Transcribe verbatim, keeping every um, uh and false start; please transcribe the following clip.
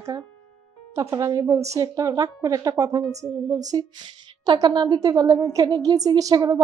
টাকা। তারপর আমি বলছি, একটা রাগ করে একটা কথা বলছি, আমি বলছি টাকা না দিতে পারলে আমি এখানে গিয়ে চিকিৎসা করে।